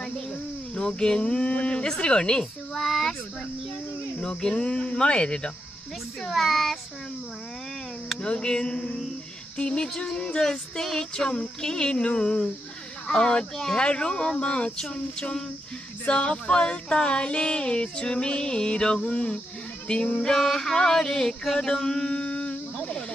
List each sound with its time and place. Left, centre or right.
0.7 s speech: left
2.7 s a child's voice: centre
4.2 s speech: centre
6.2 s a child's voice: centre
8.2 s speech: left
20.2 s a sound: centre